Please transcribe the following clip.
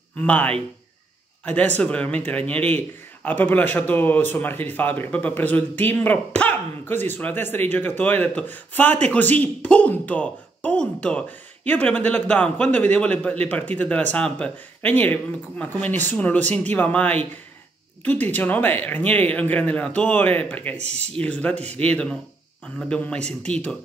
Mai. Adesso veramente Ranieri ha proprio lasciato il suo marchio di fabbrica, proprio ha preso il timbro, pam, così sulla testa dei giocatori, ha detto fate così, punto, punto. Io prima del lockdown, quando vedevo le partite della Samp, Ranieri, ma come nessuno lo sentiva mai, tutti dicevano vabbè, Ranieri è un grande allenatore, perché i risultati si vedono, ma non l'abbiamo mai sentito.